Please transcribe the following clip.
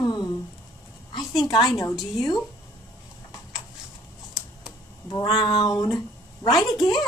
I think I know, do you? Brown. Right again.